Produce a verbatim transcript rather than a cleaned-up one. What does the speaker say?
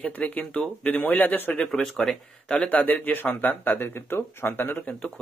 ক্ষেত্রে কিন্তু যদি মহিলাদের শরীরে প্রবেশ করে তাহলে তাদের যে সন্তান তাদের কিন্তু সন্তানেরও কিন্তু।